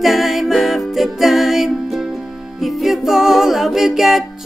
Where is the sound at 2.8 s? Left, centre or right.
Centre.